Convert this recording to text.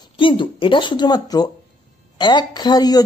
কিন্তু এটা শুধুমাত্র এক ক্ষারীয়।